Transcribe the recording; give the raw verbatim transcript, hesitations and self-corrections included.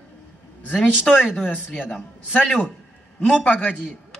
За мечтой иду я следом. Салют! Ну, погоди!